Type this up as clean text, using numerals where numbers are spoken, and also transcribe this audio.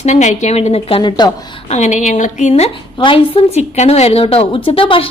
കഴിക്കാൻ വേണ്ടി നിൽക്കാൻ കേട്ടോ. അങ്ങനെ ഞങ്ങൾക്ക് ഇന്ന് റൈസും ചിക്കനും ആയിരുന്നു കേട്ടോ. ഉച്ചത്തെ ഭക്ഷണം.